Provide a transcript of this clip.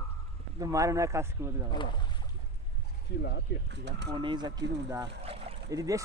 Do Mário não é cascudo, galera. Tilápia. O japonês aqui não dá. Ele deixa.